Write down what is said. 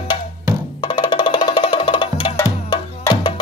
(no speech)